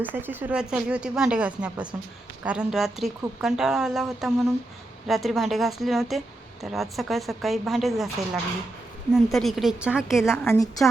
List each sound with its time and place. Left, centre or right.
0.0 s speech: centre